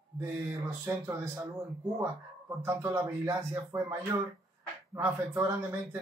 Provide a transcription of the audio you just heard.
De los centros de salud en Cuba, por tanto la vigilancia fue mayor. Nos afectó grandemente.